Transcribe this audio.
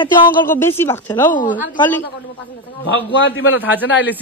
त्यो अङ्कलको बेसी भएको थियो होला हौ। कसले? भगवान, तिमीलाई थाहा छैन अहिले।